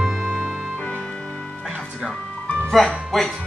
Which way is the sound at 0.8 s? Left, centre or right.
Left.